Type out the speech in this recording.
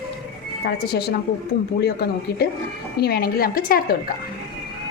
തിളച്ച ശേഷം നമുക്ക് ഉപ്പും പുളിയൊക്കെ നോക്കിയിട്ട് ഇനി വേണമെങ്കിൽ നമുക്ക് ചേർത്ത് കൊടുക്കാം.